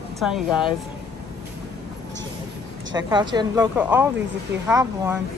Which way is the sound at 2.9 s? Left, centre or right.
Centre.